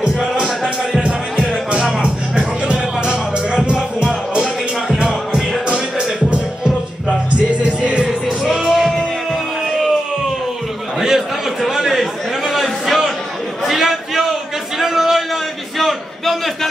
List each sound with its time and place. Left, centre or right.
2.0 s music: right
7.6 s music: right
8.5 s music: centre
8.7 s music: centre
11.0 s a sound: centre